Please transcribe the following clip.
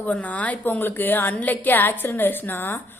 இப்போ உங்களுக்கு unlucky accident ஆயிடுச்சுன்னா.